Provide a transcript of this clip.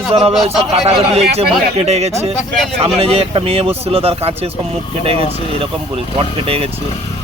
হবে, সব কাটাকাটি হয়েছে, মুখ কেটে গেছে। সামনে যে একটা মেয়ে বসছিল তার কাছে সব মুখ কেটে গেছে, এরকম করে ঠোঁট কেটে গেছে।